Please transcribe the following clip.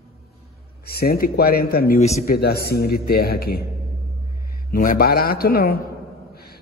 140 mil esse pedacinho de terra aqui. Não é barato, não.